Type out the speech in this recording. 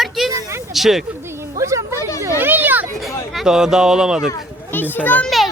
400. Çık. Hocam 1 milyon. Daha olamadık. Bin falan. 515.